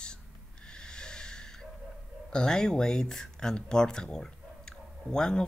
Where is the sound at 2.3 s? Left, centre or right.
Centre.